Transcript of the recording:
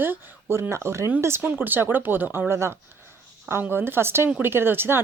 ஒரு 2 ஸ்பூன் குடித்தா கூட போதும், அவ்வளோதான். அவங்க வந்து ஃபஸ்ட் டைம் குடிக்கிறத வச்சு தான்.